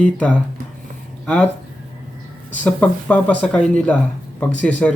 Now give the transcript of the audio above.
At sa pagpapasakay nila.